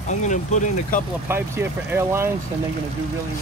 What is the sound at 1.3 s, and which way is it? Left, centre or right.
Speech, centre.